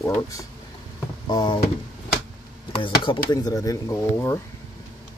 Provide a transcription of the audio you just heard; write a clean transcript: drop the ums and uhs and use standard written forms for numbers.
Works. There's a couple things that I didn't go over.